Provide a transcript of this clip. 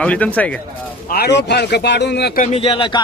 माऊली, तुमचा आहे का? आडो फरक पाडून कमी गेला का?